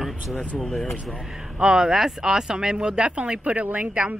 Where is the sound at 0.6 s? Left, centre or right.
Centre.